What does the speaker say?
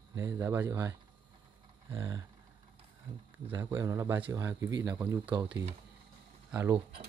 Đấy, giá 3 triệu 2. Giá của em nó là 3 triệu 2. Quý vị nào có nhu cầu thì alo.